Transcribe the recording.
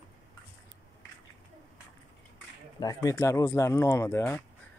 Dokumentlar o'zlarining nomida.